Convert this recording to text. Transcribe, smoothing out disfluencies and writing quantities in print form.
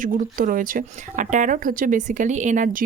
গুরুত্ব রয়েছে। আর ট্যারট হচ্ছে বেসিক্যালি এনার্জি।